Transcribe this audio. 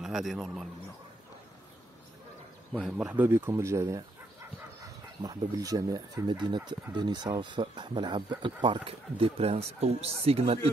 عادي normal. المهم مرحبا بكم الجميع، مرحبا بالجميع في مدينة بني صاف، ملعب البارك دي برانس أو سيغنال.